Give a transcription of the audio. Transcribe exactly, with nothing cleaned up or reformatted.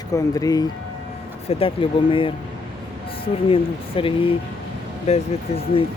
Андрій, Федак Любомир, Сурнін Сергій, безвісти зник.